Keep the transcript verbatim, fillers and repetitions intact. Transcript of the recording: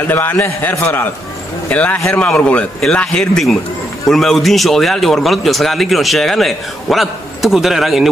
Xildhibaane heer federaal ilaa heer maamul goboleed ilaa heer degmo, ulmaawdiinsha, odayaal iyo wargolod iyo sagaal sheegane walaa tuku dareerang.